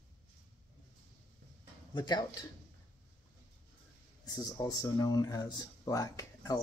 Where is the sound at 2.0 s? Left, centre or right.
Centre.